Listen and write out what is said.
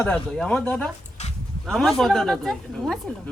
দাদা কই? আমার দাদা, আমার বড় দাদা কই? ঘুমাচ্ছিল।